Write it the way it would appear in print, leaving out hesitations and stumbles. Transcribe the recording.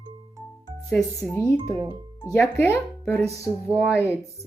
Це світло, яке пересувається.